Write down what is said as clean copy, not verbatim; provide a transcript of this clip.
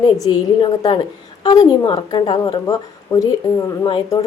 ജയിലിനകത്താണ്, അത് നീ മറക്കണ്ടെന്ന് പറയുമ്പോൾ ഒരു മയത്തോട്.